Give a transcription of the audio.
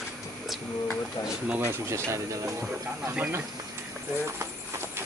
Semoga sukses di dalam.